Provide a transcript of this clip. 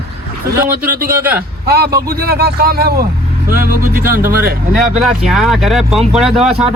શું કામ હતું રતુ કાકા? હા, બગુજીના કા કામ હે વો. શું હે બગુજી કામ તમારે? એટલે પેલા ત્યાં ઘરે પંપ પડે દવા છાંટવા.